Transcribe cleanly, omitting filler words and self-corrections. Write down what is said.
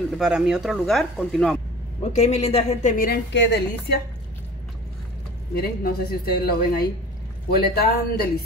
Para mi otro lugar, continuamos. Ok, mi linda gente, miren qué delicia. Miren, no sé si ustedes lo ven ahí. Huele tan delicioso.